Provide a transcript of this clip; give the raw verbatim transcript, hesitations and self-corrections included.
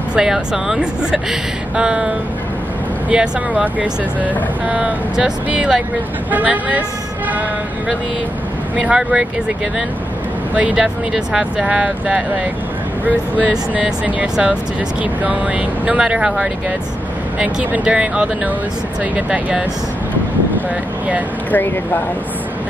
Play out songs. um, yeah, Summer Walker, S Z A. Um, just be like re- relentless. Um, really, I mean, hard work is a given, but you definitely just have to have that like ruthlessness in yourself to just keep going, no matter how hard it gets, and keep enduring all the no's until you get that yes. But yeah. Great advice.